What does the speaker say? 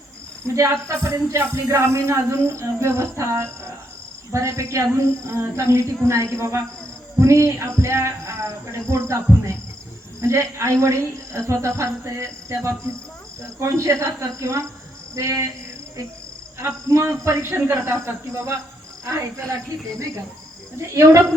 म्हणजे आत्तापर्यंतची आपली ग्रामीण अजून व्यवस्था बऱ्यापैकी अजून चांगली टिकून आहे की बाबा कुणी आपल्या कडे बोट दाखवू नये. म्हणजे आई वडील स्वतः फार ते त्या बाबतीत कॉन्शियस असतात किंवा ते एक आत्मपरीक्षण करत असतात की बाबा आहे, चला ठीक आहे, नाही का? म्हणजे एवढं.